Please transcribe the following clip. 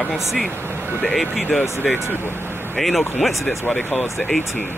I'm gonna see what the AP does today too. But ain't no coincidence why they call us the A team.